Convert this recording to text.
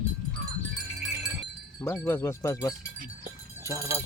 बस बस बस बस बस, चार बस.